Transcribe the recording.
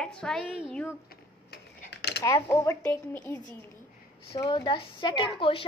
That's why you have overtake me easily. So the second question.